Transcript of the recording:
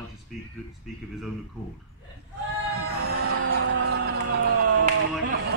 To speak of his own accord.